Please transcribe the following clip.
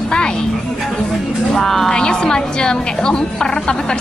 Thai. Wow. Kayaknya semacam kayak lemper tapi versi